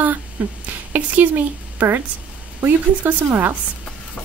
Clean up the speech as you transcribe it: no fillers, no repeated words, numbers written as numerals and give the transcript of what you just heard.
Excuse me, birds. Will you please go somewhere else?